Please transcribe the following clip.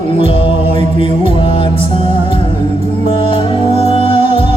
ลอยพริ้วหวานสร้างมา